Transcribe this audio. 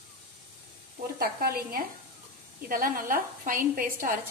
ஒரு தக்காளிங்க. இதெல்லாம் நல்லா ஃபைன் பேஸ்ட்டாக அரைச்சி.